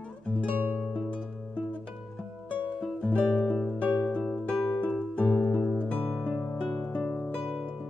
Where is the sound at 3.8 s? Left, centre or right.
Left.